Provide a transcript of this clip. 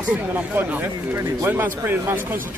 And I'm gone, yeah? When man's praying, man's concentrating.